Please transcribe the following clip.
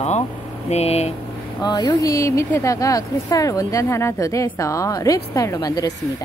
네, 여기 밑에다가 크리스탈 원단 하나 더 대서 랩 스타일로 만들었습니다.